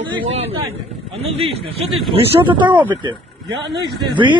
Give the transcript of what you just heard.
Аналогічне питання. Аналогічне. Що ти зробиш? Ви що тут робите? Я аналогічне. Ви